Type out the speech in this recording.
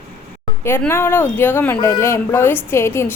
Ernakulam ഉദ്യോഗമണ്ഡലിലെ employees state.